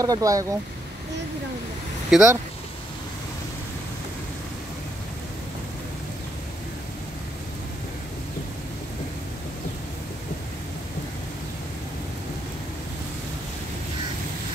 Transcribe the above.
कटवाए को किधर?